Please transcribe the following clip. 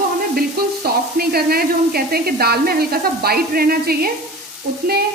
तो हमें बिल्कुल सॉफ्ट नहीं करना है, जो हम कहते हैं कि दाल में हल्का सा बाइट रहना चाहिए, उतने।